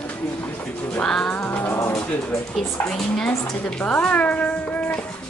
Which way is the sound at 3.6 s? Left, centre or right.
Left.